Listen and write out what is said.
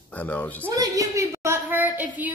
I know, I was just kidding. Wouldn't you be butthurt if you